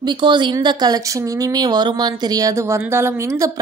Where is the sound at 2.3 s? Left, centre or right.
Right.